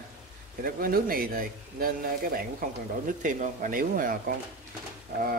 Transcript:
Thì nó có nước này rồi nên các bạn cũng không cần đổ nước thêm đâu. Và nếu mà con.